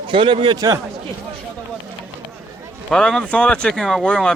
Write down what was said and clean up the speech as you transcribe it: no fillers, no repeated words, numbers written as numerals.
Şöyle bir geç ha. Paranızı sonra çekin ha, koyun.